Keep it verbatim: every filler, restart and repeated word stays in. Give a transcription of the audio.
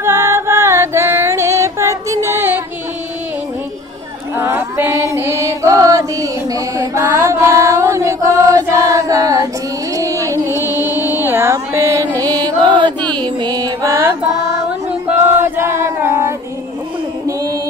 बाबा गणपति ने कीनी, अपने गोदी में बाबा उनको जगह दीनी, अपने गोदी में बाबा उनको जगह दीनी।